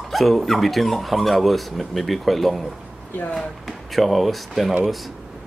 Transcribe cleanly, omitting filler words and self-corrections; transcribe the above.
So in between how many hours? Maybe quite long. Yeah. 12 hours, 10 hours?